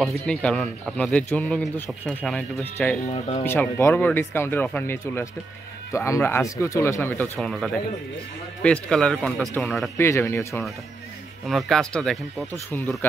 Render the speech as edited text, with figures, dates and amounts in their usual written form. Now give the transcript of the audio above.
Profit নেই, কারণ আপনাদের জন্য কিন্তু সবসময় সানা এন্টারপ্রাইজ চাই বিশাল বড় বড় ডিসকাউন্টের অফার নিয়ে চলে আসতে। তো আমরা আজকেও চলে আসলাম। এটা হচ্ছে ওনাটা দেখেন, পেস্ট কালারের কন্ট্রাস্টে ওনাটা পেয়ে যাবেন। এই হচ্ছে ওনাটা, ওনার কাজটা দেখেন কত সুন্দর কাজ।